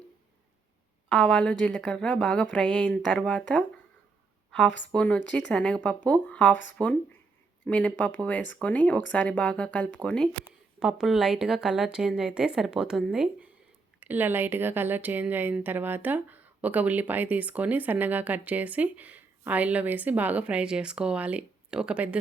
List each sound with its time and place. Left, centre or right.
1.1 s speech: centre
4.9 s speech: centre